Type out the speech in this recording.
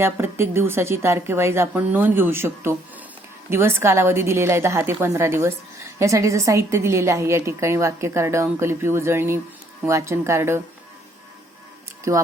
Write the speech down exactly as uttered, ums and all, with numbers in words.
या प्रत्येक दिवसाची तारखेवाईज आपण नोंद घेऊ शकतो. दिवस कालावधी दिलेला आहे दहा ते पंधरा दिवस. यासाठीचं साहित्य दिलेलं आहे या ठिकाणी: वाक्य कार्ड, अंकलिपी, उजळणी, वाचन कार्ड किंवा.